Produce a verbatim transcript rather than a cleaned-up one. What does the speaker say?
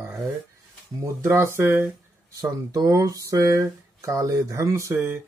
है मुद्रा से, संतोष से, काले धन से।